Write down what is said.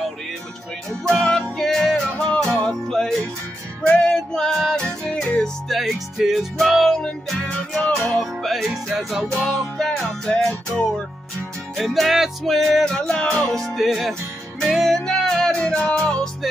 In between a rock and a hard place, red wine and mistakes, tears rolling down your face as I walked out that door. And that's when I lost it. Midnight in Austin.